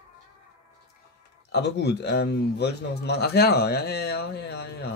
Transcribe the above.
Aber gut, wollte ich noch was machen? Ach ja.